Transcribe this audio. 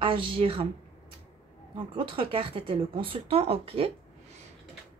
agir. Donc, l'autre carte était le consultant, ok.